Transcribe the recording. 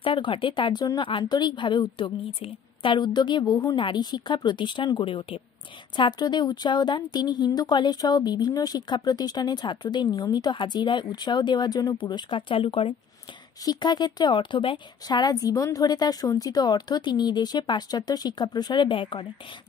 ঘটে তার জন্য আন্তরিকভাবে উদ্যোগ নিয়েছিলেন। তার উদ্যোগে বহু নারী শিক্ষা প্রতিষ্ঠান গড়ে ওঠে। ছাত্রদের উৎসাহ দান, তিনি হিন্দু কলেজ সহ বিভিন্ন শিক্ষা প্রতিষ্ঠানে ছাত্রদের নিয়মিত হাজিরায় উৎসাহ দেওয়ার জন্য পুরস্কার চালু করেন। শিক্ষাক্ষেত্রে অর্থ ব্যয়, সারা জীবন ধরে তার সঞ্চিত অর্থ তিনি দেশে পাশ্চাত্য শিক্ষা প্রসারে ব্যয় করেন।